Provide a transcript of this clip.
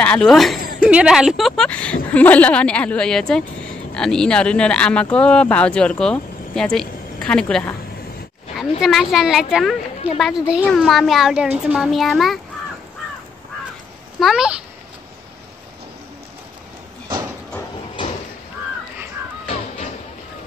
आलु हो, मेरो आलु, मैले लगाउने आलु हो यो चाहिँ। अनि यिनीहरू आमाको भाउजूहरूको त्यहाँ चाहिँ खानेकुरा। हामी चाहिँ माथि जान लाग्छौँ। यो बाटोदेखि मम्मी आउँदै हुनुहुन्छ, मम्मी आमा मम्मी।